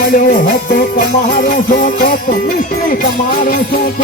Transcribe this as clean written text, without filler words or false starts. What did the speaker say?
મળ્યો હતો તમારો શું કોપ મિસ્ત્રી, તમારો શું?